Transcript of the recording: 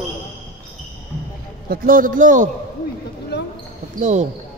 Tatlo, tatlo. Uy, tatlo lang. Tatlo.